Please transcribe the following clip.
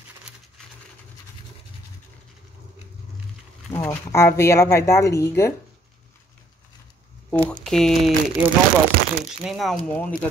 Ó, a aveia, ela vai dar liga, porque eu não gosto, gente, nem na almôndega,